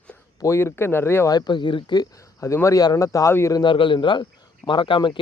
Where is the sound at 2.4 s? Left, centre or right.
Left.